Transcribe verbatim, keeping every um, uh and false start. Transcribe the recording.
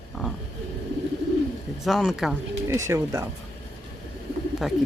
O, jedzonka i się udało. Taki.